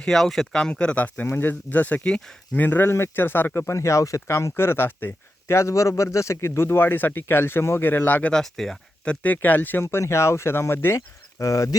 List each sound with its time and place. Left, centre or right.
0.0 s speech: centre
2.6 s speech: left
8.3 s speech: centre
9.2 s speech: left